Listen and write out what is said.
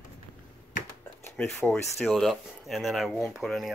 before we seal it up, and then I won't put any